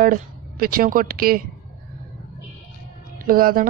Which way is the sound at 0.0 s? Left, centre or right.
Right.